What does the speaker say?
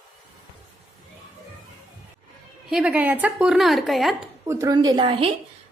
हे बघा, याचा पूर्ण अर्क यात उतरून गेला आहे.